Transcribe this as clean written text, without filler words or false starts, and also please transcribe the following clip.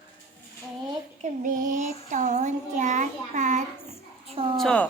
1, 2, 3, 4, 5, 6. 6.